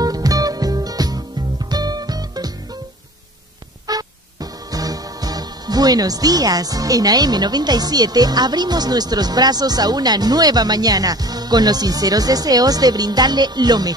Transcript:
Buenos días. En AM97 abrimos nuestros brazos a una nueva mañana, con los sinceros deseos de brindarle lo mejor.